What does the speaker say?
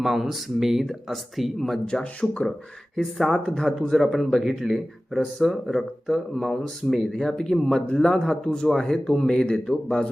मांस, मेद, अस्थि, मज्जा, शुक्र हे 7 धातू जर आपण बघितले, रस, रक्त, मांस, मेद, ह्यापैकी मधला धातू जो आहे तो मेद येतो. बाजू.